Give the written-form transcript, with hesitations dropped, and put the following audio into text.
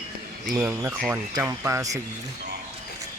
เมืองนครจำปาสี